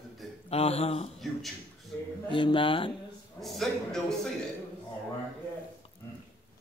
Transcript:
Today. Uh-huh. You choose. Amen. Satan don't say that. All right.